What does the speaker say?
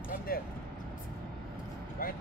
From there. Right.